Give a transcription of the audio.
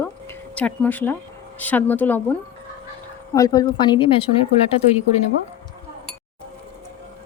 চাট মশলা, স্বাদ মতো লবণ, অল্প অল্প পানি দিয়ে বেসনের গোলাটা তৈরি করে নেব।